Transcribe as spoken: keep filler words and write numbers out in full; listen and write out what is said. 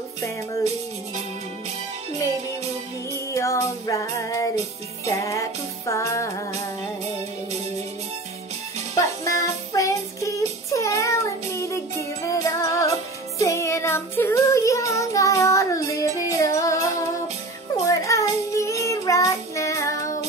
Family. Maybe we'll be alright, it's a sacrifice. But my friends keep telling me to give it up, saying I'm too young, I ought to live it up. What I need right now.